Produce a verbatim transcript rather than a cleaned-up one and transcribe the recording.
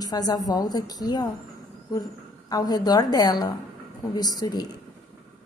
Faz a volta aqui, ó, por, ao redor dela, com o bisturi.